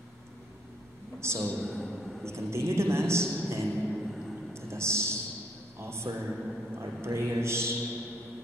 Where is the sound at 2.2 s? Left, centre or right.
Right.